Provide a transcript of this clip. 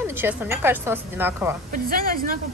Честно, мне кажется, у нас одинаково. По дизайну одинаково.